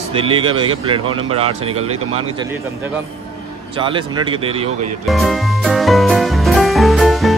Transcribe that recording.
दिल्ली के देखिए platform number 8 से निकल रही, तो मान के चलिए कम से कम 40 मिनट की देरी हो गई है ट्रेन।